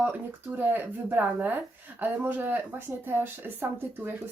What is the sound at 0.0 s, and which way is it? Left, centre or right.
Speech, right.